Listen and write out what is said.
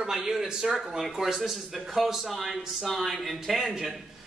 My unit circle, and of course this is the cosine, sine, and tangent.